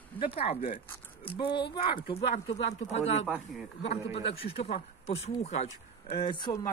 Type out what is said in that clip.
Naprawdę, bo warto pana Krzysztofa posłuchać, co on ma.